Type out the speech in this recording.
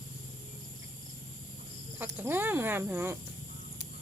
ผักก็งามงามพี่น้อง